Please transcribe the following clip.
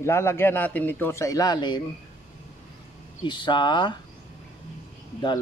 Ilalagyan natin ito sa ilalim. Isa, dalawa.